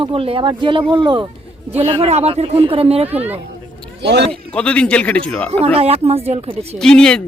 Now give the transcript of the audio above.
করলে আবার জেলে ভরলো, জেলে ভরে আবার ফের খুন করে মেরে ফেললো। কতদিন জেল খেটেছিল? আমার এক মাস জেল খেটেছে। কি নিয়ে?